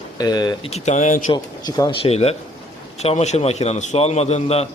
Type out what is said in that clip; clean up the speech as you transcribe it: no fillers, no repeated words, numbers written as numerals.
İki tane en çok çıkan şeyler. Çamaşır makineniz su almadığında.